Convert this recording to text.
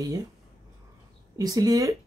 है। इसलिए।